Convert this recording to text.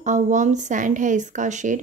Warm sand है इसका shade.